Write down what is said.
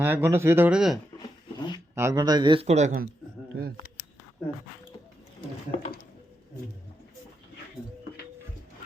হ্যাঁ, 1 ঘন্টা শুয়ে থাকো, ঠিক আছে? 1 ঘন্টা রেস্ট করো এখন, ঠিক আছে?